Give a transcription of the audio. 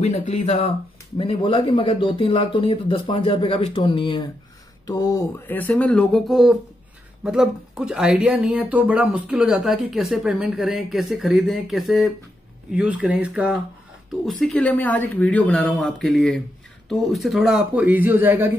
भी नकली था। मैंने बोला कि मगर 2-3 लाख तो नहीं है तो 10-5 हजार रुपये का भी स्टोन नहीं है। तो ऐसे में लोगों को मतलब कुछ आइडिया नहीं है तो बड़ा मुश्किल हो जाता है कि कैसे पेमेंट करें, कैसे खरीदें, कैसे यूज़ करें इसका। तो उसी के लिए मैं आज एक वीडियो बना रहा हूँ आपके लिए, तो उससे थोड़ा आपको ईजी हो जाएगा कि।